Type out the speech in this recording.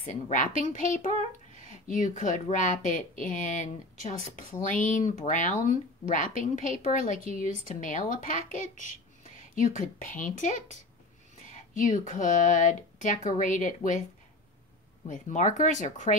In wrapping paper. You could wrap it in just plain brown wrapping paper like you use to mail a package. You could paint it. You could decorate it with markers or crayons.